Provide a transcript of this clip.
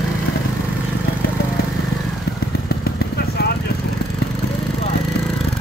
Tutta sabbia sotto.